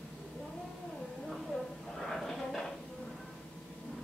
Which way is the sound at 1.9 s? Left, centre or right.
Centre.